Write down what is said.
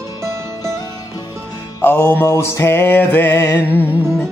Almost heaven,